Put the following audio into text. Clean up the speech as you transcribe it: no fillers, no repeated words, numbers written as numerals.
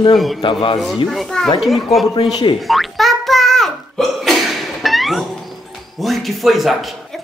Não, tá vazio. Vai que me cobra pra encher. Papai! Oi, o que foi, Isaac? Eu